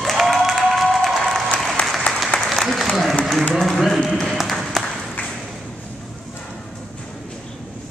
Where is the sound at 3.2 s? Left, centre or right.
Centre.